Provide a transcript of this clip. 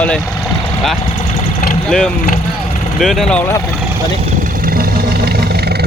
เลย ไป เริ่ม เดินกันออกแล้วครับตอนนี้